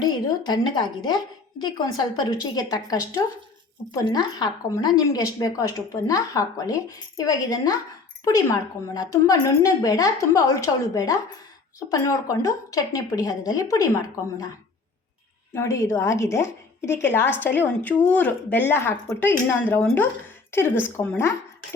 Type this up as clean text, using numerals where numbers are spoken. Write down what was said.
ಇದು ತಣ್ಣಗಾಗಿದೆ. ಇದಕ್ಕೆ ಒಂದು ಸ್ವಲ್ಪ ರುಚಿಗೆ ತಕ್ಕಷ್ಟು ಉಪ್ಪನ್ನು ಹಾಕ್ಕೊಂಬೋಣ. ನಿಮ್ಗೆ ಎಷ್ಟು ಬೇಕೋ ಅಷ್ಟು ಉಪ್ಪನ್ನು ಹಾಕ್ಕೊಳ್ಳಿ. ಇವಾಗ ಇದನ್ನು ಪುಡಿ ಮಾಡ್ಕೊಂಬೋಣ. ತುಂಬ ನುಣ್ಣಗೆ ಬೇಡ, ತುಂಬ ಅವಳು ಬೇಡ, ಸ್ವಲ್ಪ ನೋಡಿಕೊಂಡು ಚಟ್ನಿ ಪುಡಿ ಹದದಲ್ಲಿ ಪುಡಿ ಮಾಡ್ಕೊಂಬೋಣ. ನೋಡಿ, ಇದು ಆಗಿದೆ. ಇದಕ್ಕೆ ಲಾಸ್ಟಲ್ಲಿ ಒಂಚೂರು ಬೆಲ್ಲ ಹಾಕ್ಬಿಟ್ಟು ಇನ್ನೊಂದು ರೌಂಡು ತಿರುಗಿಸ್ಕೊಂಬೋಣ.